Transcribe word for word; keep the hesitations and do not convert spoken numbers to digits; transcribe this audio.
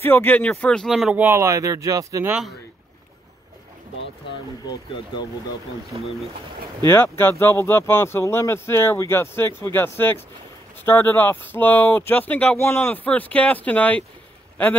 Feel getting your first limit of walleye there, Justin, huh? Great. About time we both got doubled up on some limits. Yep, got doubled up on some limits there. We got six, we got six. Started off slow. Justin got one on his first cast tonight. And then